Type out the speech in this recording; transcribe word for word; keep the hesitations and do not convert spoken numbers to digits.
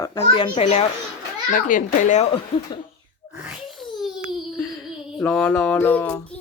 นักเรียนไปแล้ว นักเรียนไปแล้ว รอรอรอ